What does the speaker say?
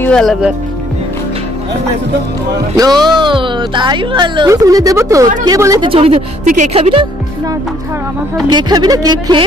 আলাদা। ও তাই ভালো, তুলে দেবো তো। কে বলেছে ছবি? তুই কেক খাবি না? কেক খাবি না? কেক খেয়ে।